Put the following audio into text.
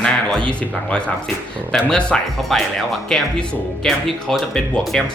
หน้า 120 หลัง 130 แต่เมื่อใส่เข้าไปแล้วอ่ะแก้มที่สูงแก้มที่เขาจะเป็นบวกแก้ม